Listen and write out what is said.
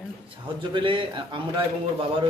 সাহায্য পেলে আমরা এবং ওর বাবারও।